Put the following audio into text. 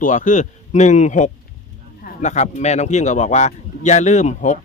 ตัวคือ 16 นะครับ แม่น้องพิมพ์ก็บอกว่าอย่าลืม